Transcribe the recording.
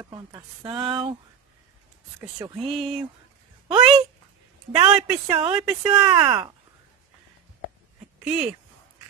Plantação, os cachorrinhos. Oi! Dá oi, pessoal! Oi, pessoal! Aqui.